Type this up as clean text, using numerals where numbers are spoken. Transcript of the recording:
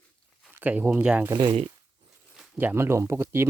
ใกล้ฮ่มยางก็เลยย้านมันล้ม ปกติ